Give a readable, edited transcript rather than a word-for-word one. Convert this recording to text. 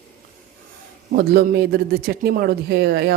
ಮೊದಲೊಮ್ಮೆ ಇದ್ರದ್ದು ಚಟ್ನಿ ಮಾಡೋದು ಯಾವ.